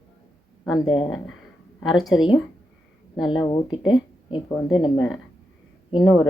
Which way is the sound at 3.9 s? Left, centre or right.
Centre.